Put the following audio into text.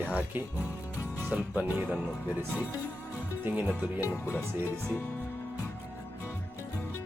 ಹಾಕಿ ಸ್ವಲ್ಪ ನೀರನ್ನು ಬೆರೆಸಿ, ತೆಂಗಿನ ತುರಿಯನ್ನು ಕೂಡ ಸೇರಿಸಿ.